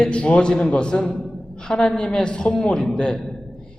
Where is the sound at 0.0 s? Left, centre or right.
Left.